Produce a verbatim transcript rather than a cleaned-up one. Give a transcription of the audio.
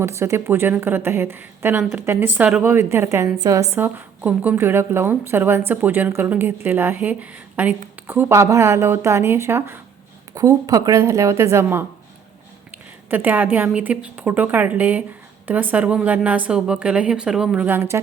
मूर्तीचं ते पूजन करत आहेत. त्यानंतर त्यांनी सर्व विद्यार्थ्यांचं असं कुमकुम टिळक लावून सर्वांचं पूजन करून घेतलेलं आहे. आणि खूप आभाळ आलं होतं आणि अशा खूप फकड्या झाल्या होत्या जमा. तर त्याआधी आम्ही इथे फोटो काढले. तेव्हा सर्व मुलांना असं उभं केलं. हे सर्व मृगांकच्या.